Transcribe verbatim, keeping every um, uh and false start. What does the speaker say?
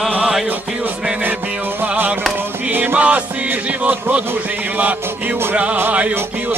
Raju ti uz mene bila, mnogima si život produžila i u raju ti uz